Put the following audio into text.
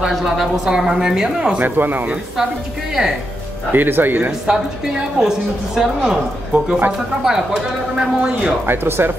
Lá da bolsa lá, mas não é minha não. Não é tua não, né? Eles sabem de quem é. Eles aí, né? Eles sabem de quem é a bolsa e não trouxeram não. Porque eu faço trabalho. Pode olhar na minha mão aí, ó. Aí trouxeram.